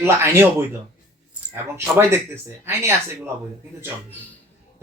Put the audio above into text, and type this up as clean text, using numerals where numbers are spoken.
এগুলো আইনি অবৈধ এবং সবাই দেখতেছে আইনে আছে এগুলো অবৈধ, কিন্তু চলতেছে।